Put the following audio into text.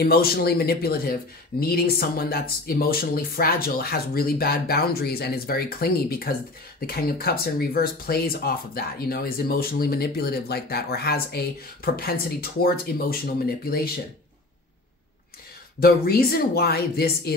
Emotionally manipulative, needing someone that's emotionally fragile, has really bad boundaries and is very clingy, because the King of Cups in reverse plays off of that, you know, is emotionally manipulative like that, or has a propensity towards emotional manipulation. The reason why this